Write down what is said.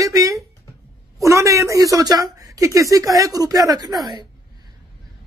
भी उन्होंने ये नहीं सोचा कि किसी का एक रुपया रखना है।